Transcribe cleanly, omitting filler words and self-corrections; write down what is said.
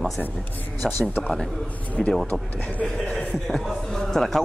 ませんね。写真とかね、ビデオを撮って。ただ鹿